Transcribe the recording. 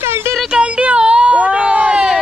कल्टी रे कल्टी.